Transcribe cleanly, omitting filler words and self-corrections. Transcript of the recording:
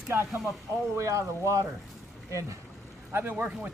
Guy come up all the way out of the water, and I've been working with